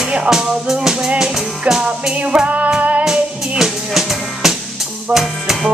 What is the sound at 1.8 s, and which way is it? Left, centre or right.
Music, centre.